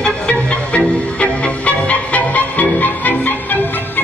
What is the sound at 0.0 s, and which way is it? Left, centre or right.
Music, centre.